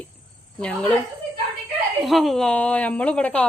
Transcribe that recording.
ഞങ്ങളും അല്ലോ, നമ്മളിവിടെ.